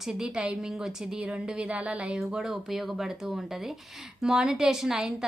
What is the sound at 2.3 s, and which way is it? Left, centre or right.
A woman's voice, centre.